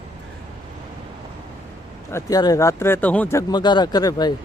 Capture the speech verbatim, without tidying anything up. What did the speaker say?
અત્યારે રાત્રે તો હું ઝગમગારા કરે ભાઈ.